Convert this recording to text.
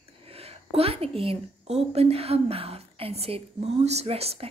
Guan Yin opened her mouth and said most respectfully.